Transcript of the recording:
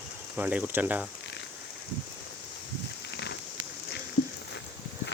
വേണ്ടേ കുടിച്ചണ്ട.